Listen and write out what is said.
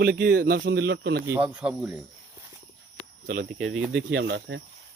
বলে কি নরসিংদীর লটকন নাকি? সবগুলি। চলো দিকে এদিকে দেখি আমরা। হ্যাঁ।